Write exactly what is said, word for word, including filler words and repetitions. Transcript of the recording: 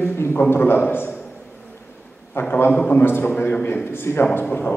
Incontroladas, acabando con nuestro medio ambiente. Sigamos, por favor.